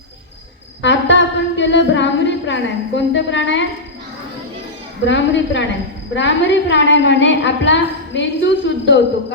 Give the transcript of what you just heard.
आता आपण केलं भ्रामरी प्राणायाम. कोणतं प्राणायाम? भ्रामरी प्राणायाम. भ्रामरी प्राणायामाने आपला मेंदू शुद्ध होतो.